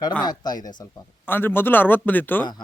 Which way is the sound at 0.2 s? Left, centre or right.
Left.